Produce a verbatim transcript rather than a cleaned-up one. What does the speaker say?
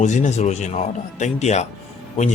ဈေးနဲ့ဆိုလို့ရှိရင်တော့ဒါသိန်းတစ်ရာဝန်းကျင်။